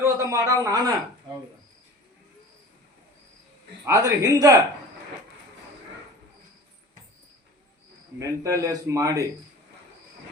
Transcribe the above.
ವಿರೋಧ ಮಾಡವ್ ನಾನ. ಆದ್ರೆ ಹಿಂದ ಮೆಂಟಲ್ ಎಸ್ ಮಾಡಿ.